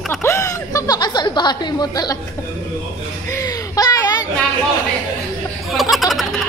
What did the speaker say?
Napakasalbahe mo talaga. Wala yan. Na ako eh.